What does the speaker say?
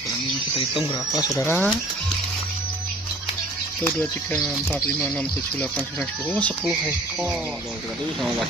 Ini kita hitung berapa, saudara? 1, 2, 3, 4, 5, 6, 7, 8, 9, 10, 10 ekor. Selamat pagi.